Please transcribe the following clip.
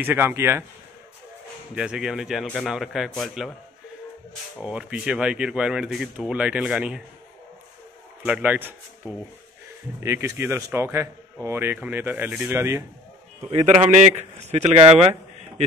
से काम किया है, जैसे कि हमने चैनल का नाम रखा है क्वालिटी लवर। और पीछे भाई की रिक्वायरमेंट थी कि दो लाइटें लगानी है, फ्लड लाइट्स, तो एक इसकी इधर स्टॉक है और एक हमने इधर एलईडी लगा दी है। तो इधर हमने एक स्विच लगाया हुआ है।